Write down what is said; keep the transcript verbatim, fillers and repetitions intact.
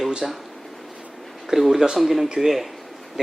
배우자, 그리고 우리가 섬기는 교회.